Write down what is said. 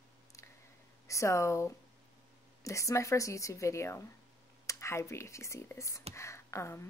So, this is my first YouTube video. Hi, Bree, if you see this.